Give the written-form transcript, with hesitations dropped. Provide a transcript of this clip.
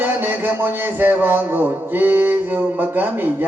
နဲ့ ခင်ပွန်းကြီး 10 ပါးကို ကျေးဇူးမကမ်းမီကြ